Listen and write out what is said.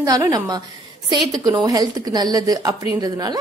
இருந்தாலும் நம்ம சேர்த்துக்கணும், ஹெல்த்துக்கு நல்லது அப்படின்றதுனால.